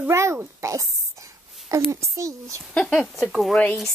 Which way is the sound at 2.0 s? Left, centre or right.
Right.